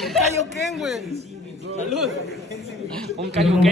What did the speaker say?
Kaioken, güey. Salud. Un Kaioken.